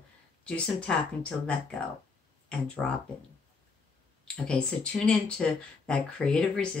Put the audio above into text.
Do some tapping to let go and drop in. Okay, so tune into that creative resistance.